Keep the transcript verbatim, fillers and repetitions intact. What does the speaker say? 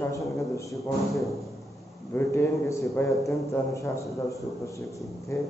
अनुशासन के दृष्टिकोण से ब्रिटेन के सिपाही अत्यंत अनुशासित और सुप्रशिक्षित थे।